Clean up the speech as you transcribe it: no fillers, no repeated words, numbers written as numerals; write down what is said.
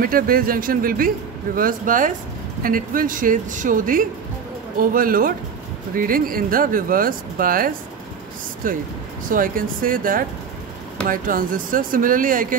Emitter base junction will be reverse bias and it will show the overload reading in the reverse bias state. So I can say that my transistor, similarly I can